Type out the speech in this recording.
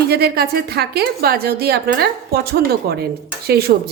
নিজেদের কাছে থাকে বা যদি আপনারা পছন্দ করেন সেই সবজি।